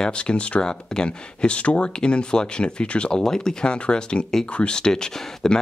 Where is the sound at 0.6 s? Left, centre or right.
Centre.